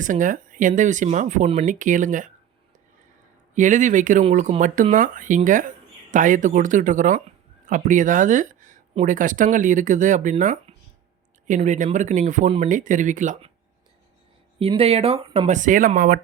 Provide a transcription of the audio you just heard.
பேசுங்க. எந்த விஷயமா ஃபோன் பண்ணி கேளுங்க. எழுதி வைக்கிறவங்களுக்கு மட்டும்தான் இங்கே தாயத்து கொடுத்துக்கிட்டு இருக்கிறோம். அப்படி ஏதாவது உங்களுடைய கஷ்டங்கள் இருக்குது அப்படின்னா என்னுடைய நம்பருக்கு நீங்கள் ஃபோன் பண்ணி தெரிவிக்கலாம். இந்த இடம் நம்ம சேலம் மாவட்டம்.